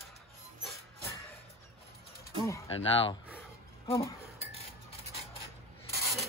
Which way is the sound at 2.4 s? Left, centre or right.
Centre.